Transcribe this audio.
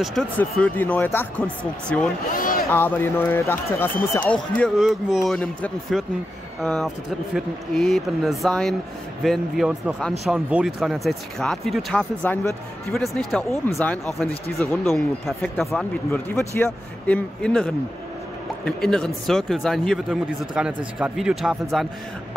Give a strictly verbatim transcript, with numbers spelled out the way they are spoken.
Stütze für die neue Dachkonstruktion. Aber die neue Dachterrasse muss ja auch hier irgendwo in dem dritten, vierten, äh, auf der dritten, vierten Ebene sein. Wenn wir uns noch anschauen, wo die dreihundertsechzig Grad Videotafel sein wird, die wird jetzt nicht da oben sein, auch wenn sich diese Rundung perfekt dafür anbieten würde. Die wird hier im inneren, im inneren Circle sein. Hier wird irgendwo diese dreihundertsechzig Grad Videotafel sein.